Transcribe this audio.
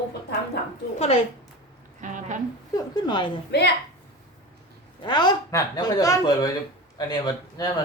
ถามจู เท่าไหร่ 5,000 คือหน่อยเลย แม่ เอา นั่นแล้วก็จะเปิดไว้อันนี้มันนี่มัน